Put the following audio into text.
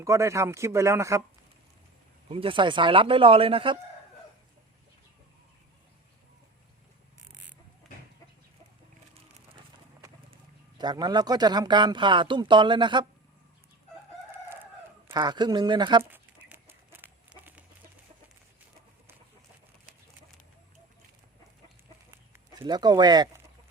ก็ได้ทำคลิปไว้แล้วนะครับ ผมจะใส่สายรัดไว้รอเลยนะครับ จากนั้นเราก็จะทำการผ่าตุ้มตอนเลยนะครับ ผ่าครึ่งหนึ่งเลยนะครับ เสร็จแล้วก็แหวก